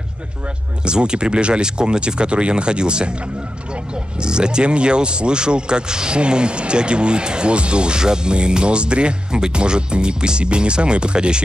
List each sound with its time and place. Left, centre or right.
0.8 s speech: right
4.2 s speech: right